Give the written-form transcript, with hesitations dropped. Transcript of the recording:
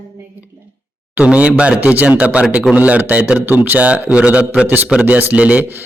निर्णय घेतला. तुम्ही भारतीय जनता पार्टीकडून लढताय, तर तुमच्या विरोधात प्रतिस्पर्धी असलेले